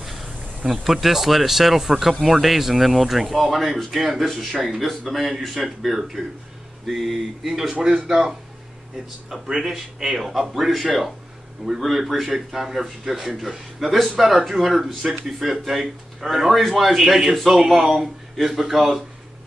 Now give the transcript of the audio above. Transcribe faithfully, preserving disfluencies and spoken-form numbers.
I'm gonna put this, let it settle for a couple more days, and then we'll drink it. Oh, my name is Ken. This is Shane. This is the man you sent the beer to. The English, what is it now? It's a British ale. A British ale. And we really appreciate the time and effort you took into it. Now, this is about our two hundred sixty-fifth take. And the reason why it's taking so long is because